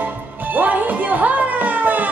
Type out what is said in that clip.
欢喜就好啦。